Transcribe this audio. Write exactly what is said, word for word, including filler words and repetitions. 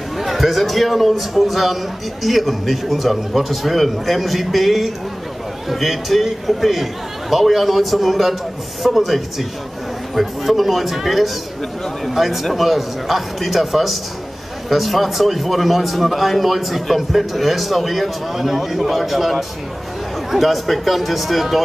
Präsentieren uns unseren, ihren, nicht unseren, um Gottes Willen, M G B G T Coupé, Baujahr neunzehnhundertfünfundsechzig mit fünfundneunzig P S, eins Komma acht Liter fast. Das Fahrzeug wurde neunzehnhunderteinundneunzig komplett restauriert in Deutschland. Das bekannteste deutsche